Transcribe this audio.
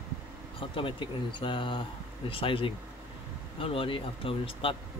Automatic resizing. Don't worry, after we start.